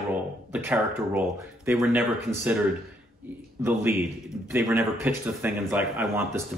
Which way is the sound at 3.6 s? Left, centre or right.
Centre.